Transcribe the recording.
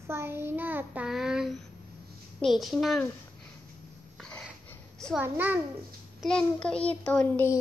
ไฟหน้าต่าง หนีที่นั่ง ส่วนนั่นเล่นเก้าอี้ตนดี